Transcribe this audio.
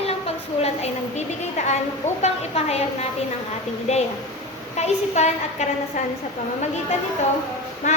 Ang pagsulat ay nagbibigay daan upang ipahayag natin ang ating ideya, kaisipan at karanasan. Sa pamamagitan nito,